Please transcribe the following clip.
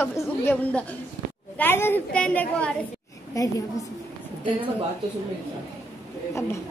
सूख गया बंदा। गाइस सिब्तैन देखो आ रहे। गाइस यहाँ पे बात तो सुन मेरी। अब।